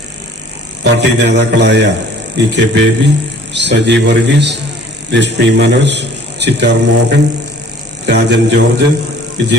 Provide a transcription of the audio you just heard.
Party നേതാക്കളായ E K Baby, Saji Varghese, Lakshmi Manoj, Chittar Mohan, Rajan George, Vijaya.